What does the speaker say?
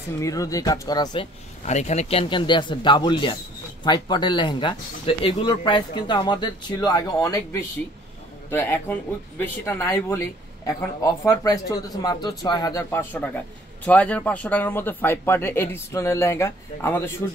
Mirror দিয়ে কাজ করা আছে, আর এখানে can can দেওয়া আছে, ডাবল লেয়ার 5 পার্টের লেহেঙ্গা। তো এগুলোর প্রাইস কিন্তু আমাদের ছিল আগে অনেক বেশি, তো এখন ওই বেশিটা নাই বলি, এখন অফার প্রাইস চলতেছে মাত্র 6500 টাকা। 6500 টাকার মধ্যে 5 পার্টের এডিস্টোনের লেহেঙ্গা আমাদের সূর্য।